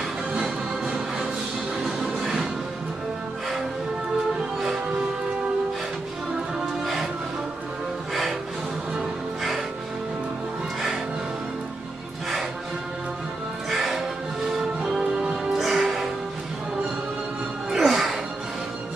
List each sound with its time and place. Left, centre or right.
0.3 s music: centre
6.6 s music: centre
8.1 s music: centre
13.7 s music: centre
14.6 s music: centre
17.6 s music: centre